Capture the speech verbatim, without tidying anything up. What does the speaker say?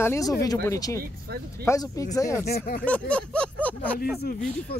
Finaliza o vídeo bonitinho. Faz o Pix, faz o Pix. Faz o Pix aí, Anderson. Finaliza o vídeo.